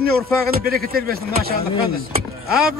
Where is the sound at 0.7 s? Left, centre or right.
Right.